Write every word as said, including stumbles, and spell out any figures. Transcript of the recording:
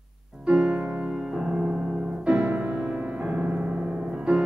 (no speech)